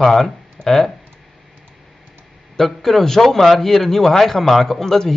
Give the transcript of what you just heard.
Gaan, hè, dan kunnen we zomaar hier een nieuwe high gaan maken, omdat we